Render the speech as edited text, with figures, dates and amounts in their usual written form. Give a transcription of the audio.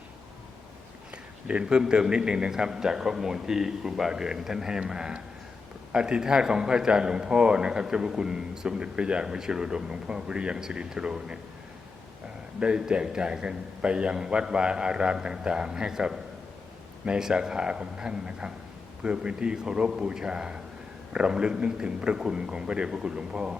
เรียนเพิ่มเติมนิดหนึ่งนะครับ จากข้อมูลที่ครูบาเดือนท่านให้มา อธิธาตุของพระอาจารย์หลวงพ่อนะครับเจ้าพระคุณสมเด็จพระญาณวชิโรดมหลวงพ่อวิริยังสิรินทโรเนี่ย ได้แจกจ่ายกันไปยังวัดวาอารามต่างๆ ให้กับ ในสาขาของท่านนะครับ เพื่อเป็นที่เคารพบูชา รำลึกนึกถึงพระคุณของพระเดชพระคุณหลวงพ่อ